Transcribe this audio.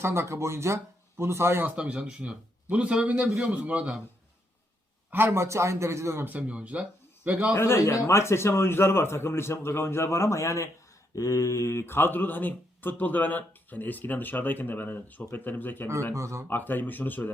Dakika boyunca bunu sahaya yansıtamayacağını düşünüyorum. Bunun sebebi ne biliyor musun Murat abi? Her maçı aynı derecede önemsemiyor oyuncular. Ve Galatasaray'ın Evet, yani maç seçen oyuncular var. Takımın içinde mutlaka oyuncular var ama yani kadroda hani futbolda ben hani eskiden dışarıdayken de ben sohbetlerimizdeyken de ben Murat abi. aktarayım şunu söylerim.